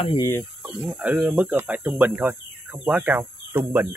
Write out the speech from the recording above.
Thì cũng ở mức phải trung bình thôi, không quá cao, trung bình.